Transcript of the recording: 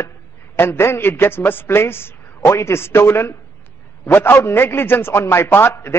And then it gets misplaced or it is stolen without negligence on my part, then